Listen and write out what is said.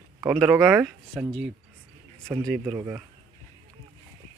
कौन दरोगा है? संजीव। संजीव दरोगा।